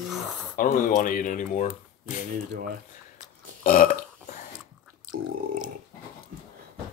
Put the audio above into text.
I don't really want to eat anymore. Yeah, neither do I.